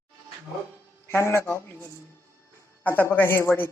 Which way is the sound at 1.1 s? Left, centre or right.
Left.